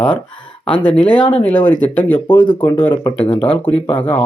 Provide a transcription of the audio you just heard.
அந்த நிலையான நிலவரி திட்டம் எப்பொழுது கொண்டு வரப்பட்டது என்றால் குறிப்பாக